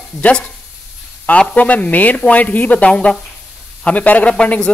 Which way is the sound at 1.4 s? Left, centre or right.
Left.